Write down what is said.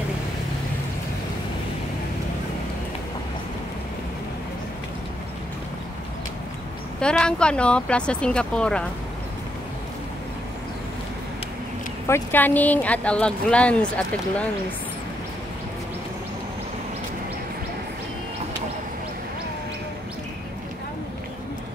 Tara ang ano, Plaza Singapura. Fort Canning at a glance, at a glance.